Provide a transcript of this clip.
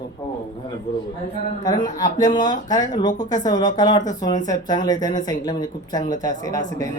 हो, नाही, बरोबर. कारण आपल्यामुळं, कारण लोक कसं, लोकांना वाटतं सोनल साहेब चांगले आहे, त्यांना सांगितलं म्हणजे खूप चांगलंच असेल, असं काही.